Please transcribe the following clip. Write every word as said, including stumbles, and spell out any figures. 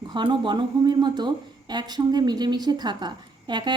ঘন বনভূমির মতো একসঙ্গে মিলেমিশে থাকা, একা।